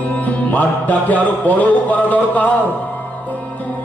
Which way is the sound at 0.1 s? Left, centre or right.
Left.